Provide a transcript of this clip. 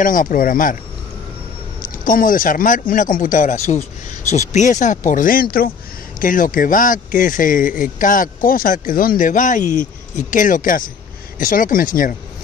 A programar. Cómo desarmar una computadora, sus piezas por dentro, qué es lo que va, qué es cada cosa, dónde va y qué es lo que hace. Eso es lo que me enseñaron.